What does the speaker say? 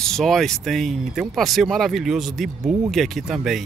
Sóis, tem um passeio maravilhoso de bug aqui também.